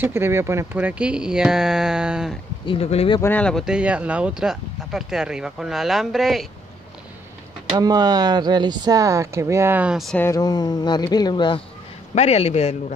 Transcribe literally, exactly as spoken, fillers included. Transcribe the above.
Que le voy a poner por aquí y, a, y lo que le voy a poner a la botella, la otra, la parte de arriba, con el alambre. Vamos a realizar, que voy a hacer una libélula, varias libélulas.